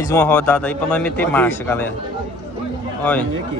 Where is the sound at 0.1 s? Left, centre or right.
Centre.